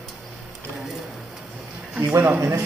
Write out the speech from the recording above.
Y bueno, en